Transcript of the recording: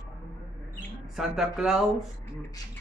Santa Claus.